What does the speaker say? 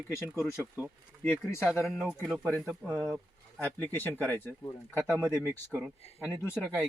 Application करू शकतो. एकरी साधारण 9 किलोपर्यंत ॲप्लिकेशन करायचं खतामध्ये मिक्स करून. आणि दुसरं काय?